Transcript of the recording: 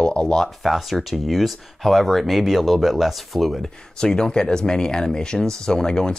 A lot faster to use. However, it may be a little bit less fluid, so you don't get as many animations. So when I go into